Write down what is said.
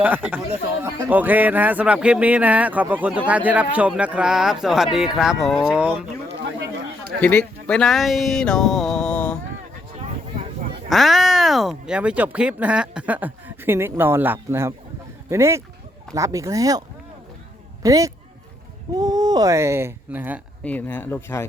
โอเคนะฮะสำหรับคลิปนี้นะฮะขอบพระคุณทุกท่านที่รับชมนะครับ สวัสดีครับผม พี่นิกไปไหนนอ อ้าวยังไม่จบคลิปนะฮะ พี่นิกนอนหลับนะครับ พี่นิกหลับอีกแล้ว พี่นิก โอ้ยนะฮะนี่นะฮะลูกชาย